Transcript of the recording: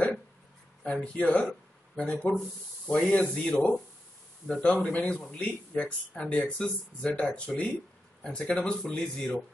And here when I put y as 0, the term remaining is only x, and x is z actually, and second term is fully 0.